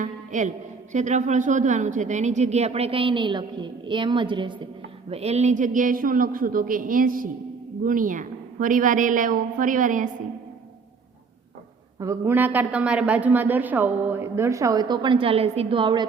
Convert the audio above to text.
L. ક્ષેત્રફળ શોધવાનું છે, તો એની જગ્યાએ આપણે કંઈ નહીં લખીએ, એ એમ જ રહેશે. હવે એલની જગ્યાએ શું લખશું? તો કે 80 ગુણ્યા, ફરીવાર એલ આવ્યો, ફરીવાર 80. હવે ગુણાકાર તમારે બાજુમાં દર્શાવવો હોય તો પણ ચાલે, સીધું આવડે.